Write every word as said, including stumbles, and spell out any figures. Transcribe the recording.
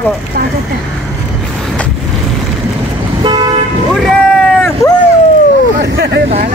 Hurray!